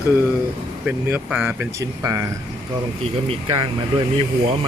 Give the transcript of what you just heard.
คือเป็นเนื้อปลาเป็นชิ้นปลาก็บางทีก็มีก้างมาด้วยมีหัวมา